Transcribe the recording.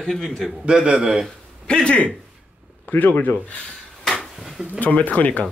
해드리면 되고. 네네네. 페인팅! 그죠, 그죠. 전 메트코니까.